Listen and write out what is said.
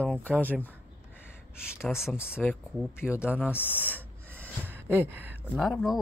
Da vam kažem šta sam sve kupio danas. Naravno, ovo